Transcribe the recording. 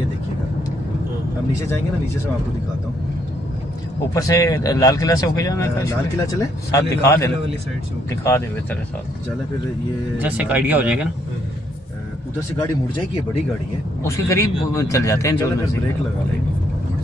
ये देखिएगा, हम नीचे जाएंगे ना, नीचे से मैं आपको दिखाता हूँ। ऊपर से लाल किला से होके जाना है। लाल किला चले? साथ दिखा देना, वाली साइड से दिखा दे बेहतर है साथ। चले फिर ये जैसे एक आइडिया हो जाएगा ना। उधर से गाड़ी मुड़ जाएगी, ये बड़ी गाड़ी है, उसके करीब चल जाते हैं। जो ब्रेक लगा लेंगे।